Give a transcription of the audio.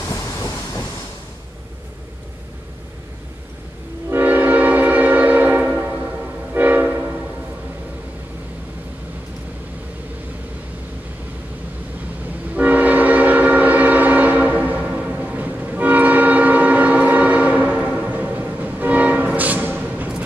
(no speech)